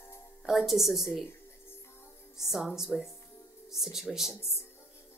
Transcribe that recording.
I like to associate songs with situations.